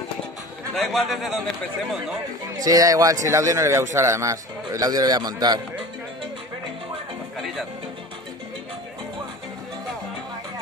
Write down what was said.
Da igual desde donde empecemos, ¿no? Sí, da igual, si el audio no lo voy a usar además. El audio lo voy a montar. Mascarilla.